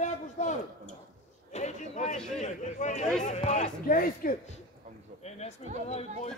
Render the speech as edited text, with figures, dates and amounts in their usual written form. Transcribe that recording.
Keiskit! Ne sme da radi dvojica.